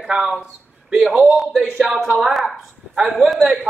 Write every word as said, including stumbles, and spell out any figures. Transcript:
Accounts. Behold, they shall collapse, and when they